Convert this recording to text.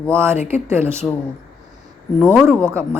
వారికి తెలుసు. నోరు ఒక.